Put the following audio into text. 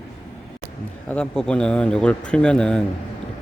하단 부분은 요걸 풀면은.